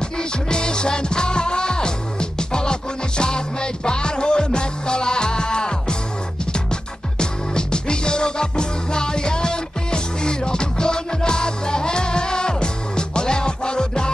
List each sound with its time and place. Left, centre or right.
0.2 s music: left